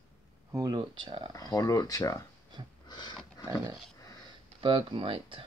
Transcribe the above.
Hawlucha. Hawlucha. And Bergmite.